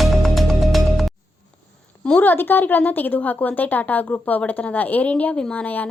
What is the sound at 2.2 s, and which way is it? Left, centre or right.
Speech, left.